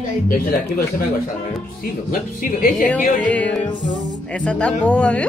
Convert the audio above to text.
Esse daqui você vai gostar, não é possível, não é possível. Esse aqui eu... Deus. Essa tá boa, viu?